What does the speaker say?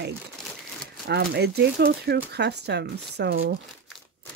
It did go through customs, so.